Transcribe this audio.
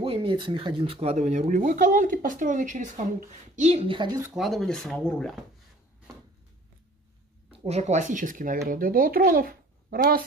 Имеется механизм складывания рулевой колонки, построенный через хомут, и механизм складывания самого руля. Уже классический, наверное, для дуотронов. Раз.